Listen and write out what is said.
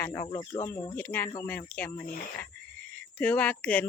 การออกรบรวมหมู่เฮ็ดงานของแม่น้องแก้มมื้อนี้นะคะ ถือว่าเกิน